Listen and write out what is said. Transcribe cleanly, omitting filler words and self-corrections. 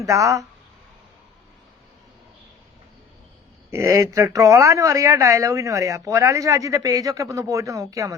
എന്താ ട്രോളാനും അറിയാം, ഡയലോഗിനും അറിയാം. പോരാളി ഷാജിന്റെ പേജൊക്കെ ഒന്ന് പോയിട്ട് നോക്കിയാൽ മതി.